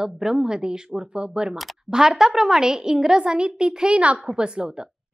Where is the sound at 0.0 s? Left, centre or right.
Centre.